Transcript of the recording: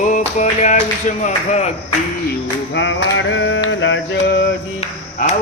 लोपल्या विषम भक्ती उभा वाढला जगी.